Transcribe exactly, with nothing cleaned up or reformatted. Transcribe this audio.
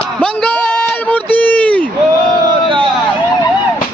मंगल मूर्ती.